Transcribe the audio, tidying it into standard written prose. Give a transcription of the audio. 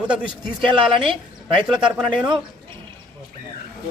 ప్రభుత్వం దృష్టికి తీసుకెళ్లాలని రైతుల తరఫున నేను.